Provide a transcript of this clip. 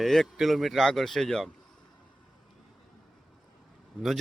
1 kilometre આગળ છે જ આમ.